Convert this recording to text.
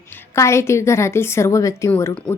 काळे तीळ घरातील सर्व व्यक्तींवरून.